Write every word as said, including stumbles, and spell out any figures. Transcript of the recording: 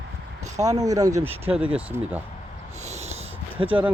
타농이랑 좀 시켜야 되겠습니다. 태자랑.